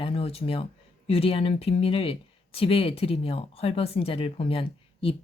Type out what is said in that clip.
나누어 주며 유리하는 빈민을 집에 들이며 헐벗은 자를 보면 입.